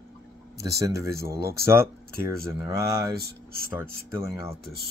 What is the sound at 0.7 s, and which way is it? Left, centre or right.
Speech, centre.